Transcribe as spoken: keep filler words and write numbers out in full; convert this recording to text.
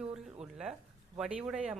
உள்ள வடிவுடை.